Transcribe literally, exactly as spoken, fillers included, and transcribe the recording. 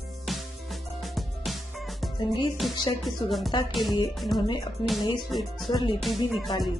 संगीत शिक्षा की सुगमता के लिए इन्होंने अपनी नई स्वर लिपि भी निकाली।